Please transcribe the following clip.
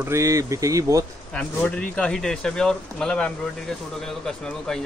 Embroidery बिकेगी बहुत। Embroidery का ही टेस्ट है भैया, और मतलब एम्ब्रॉयडरी के सूटों के लिए तो कस्टमर को कहीं।